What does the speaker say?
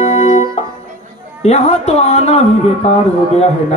यहाँ तो आना भी बेकार हो गया है ना।